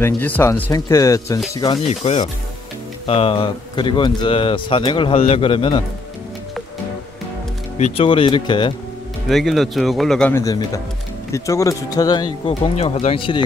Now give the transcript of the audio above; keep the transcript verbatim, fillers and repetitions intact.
명지산 생태 전시관이 있고요. 아, 그리고 이제 산행을 하려 그러면은 위쪽으로 이렇게 외길로 쭉 올라가면 됩니다. 뒤쪽으로 주차장이 있고 공용 화장실이.